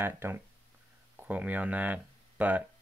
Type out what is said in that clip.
Don't quote me on that, but